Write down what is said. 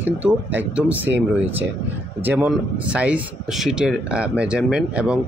কিন্তু একদম সেম রয়েছে, যেমন সাইজ, শিটের মেজারমেন্ট এবং।